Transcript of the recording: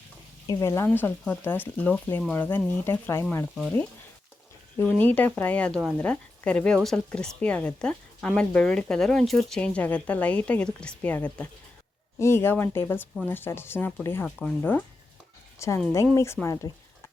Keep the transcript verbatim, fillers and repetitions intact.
ಇವೆಲ್ಲನೂ ಸ್ವಲ್ಪ ಹೊತ್ತು ಲೋ ಫ್ಲೇಮ್ ಒಳಗೆ ನೀಟಾಗಿ ಫ್ರೈ ಮಾಡ್ಕೋರಿ. ಇವು ನೀಟಾಗಿ ಫ್ರೈ ಆದವು ಅಂದ್ರೆ ಕರಿಬೇವು ಸ್ವಲ್ಪ ಕ್ರಿಸ್ಪಿ ಆಗುತ್ತೆ. ಆಮೇಲೆ ಬೆಳ್ಳುಳ್ಳಿ ಕಲರು ಒಂಚೂರು ಚೇಂಜ್ ಆಗುತ್ತೆ, ಲೈಟಾಗಿ ಇದು ಕ್ರಿಸ್ಪಿ ಆಗುತ್ತೆ. ಈಗ ಒಂದು ಟೇಬಲ್ ಸ್ಪೂನಷ್ಟು ಅರಿಶಿನ ಪುಡಿ ಹಾಕ್ಕೊಂಡು ಚೆಂದಾಗಿ ಮಿಕ್ಸ್ ಮಾಡಿರಿ.